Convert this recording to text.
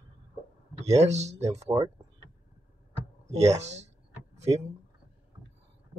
Yes. Then fourth. Yes. Fifth.